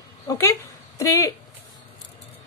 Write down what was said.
Okay, 3.